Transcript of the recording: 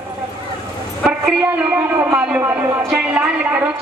प्रक्रिया लोगों को मालूम है, चाहे लाल करो।